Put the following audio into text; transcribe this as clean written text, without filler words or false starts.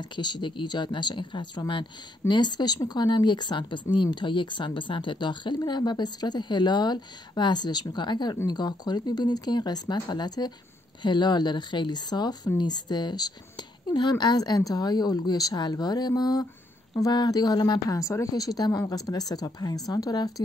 کشیدگی ایجاد نشه. این خط رو من نصفش می‌کنم، 1 سانت، نیم تا 1 سانت به سمت داخل می‌رم و به صورت هلال وصلش می‌کنم. اگر نگاه کنید می‌بینید که این قسمت حالت هلال داره، خیلی صاف نیستش. این هم از انتهای الگوی شلوار ما. و دیگه حالا من پنسا رو کشیدم و اون قسمت 3 تا 5 سانت رو رفتیم.